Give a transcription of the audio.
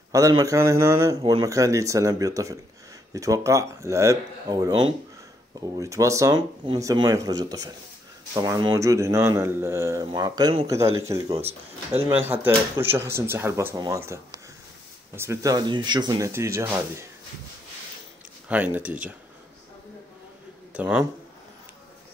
هذا المكان هنا هو المكان اللي يتسلم به الطفل، يتوقع الأب أو الأم ويتبصم ومن ثم يخرج الطفل. طبعا موجود هنا المعقم وكذلك الجوز، المن حتى كل شخص يمسح البصمة مالته. بس بالتالي نشوف النتيجة، هذه هاي النتيجة، تمام.